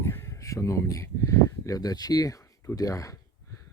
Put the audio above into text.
Шановні глядачі, тут я.